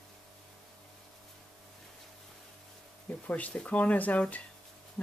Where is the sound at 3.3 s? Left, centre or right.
Left.